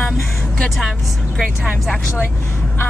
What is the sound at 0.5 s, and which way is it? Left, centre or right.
Speech, centre.